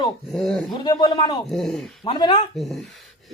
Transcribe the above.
গুরুদেব বলে মানো, মানবে না?